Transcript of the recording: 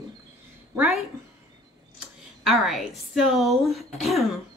Right? All right, so.